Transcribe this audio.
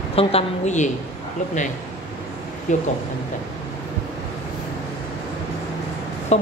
Thân tâm quý vị lúc này vô cùng thanh tịnh. Không.